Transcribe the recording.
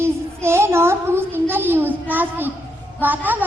Say no to single use plastic. واتاورن۔